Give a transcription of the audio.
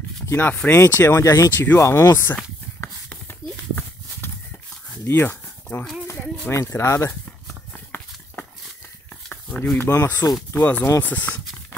Aqui na frente é onde a gente viu a onça. Ali, ó, tem uma entrada onde o Ibama soltou as onças.